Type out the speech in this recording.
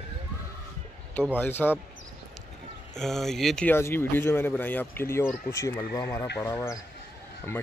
तो भाई साहब ये थी आज की वीडियो जो मैंने बनाई आपके लिए। और कुछ ये मलबा हमारा पड़ा हुआ है।